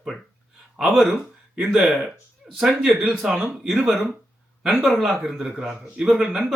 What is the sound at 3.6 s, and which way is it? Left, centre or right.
Speech, centre.